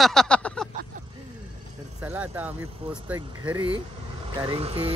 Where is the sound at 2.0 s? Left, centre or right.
Centre.